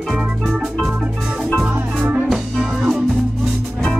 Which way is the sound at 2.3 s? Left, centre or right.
Centre.